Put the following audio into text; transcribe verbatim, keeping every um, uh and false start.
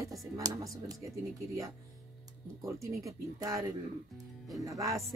Esta semana más o menos que ya tienen que ir ya, tienen que pintar el, la base.